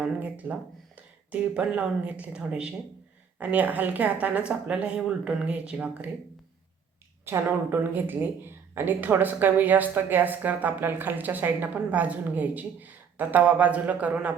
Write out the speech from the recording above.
लावून घेतलं, तीळ पण लावून घेतले थोडेसे आणि हलक्या हातानंच आपल्याला हे उलटून घ्यायची भाकरी. छान उलटून घेतली आणि थोडंसं कमी जास्त गॅस करत आपल्याला खालच्या साईडनं पण भाजून घ्यायची. तर तवा बाजूला करून.